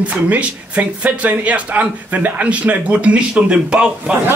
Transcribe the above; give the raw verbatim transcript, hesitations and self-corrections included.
Für mich fängt Fettsein erst an, wenn der Anschnallgurt nicht um den Bauch passt.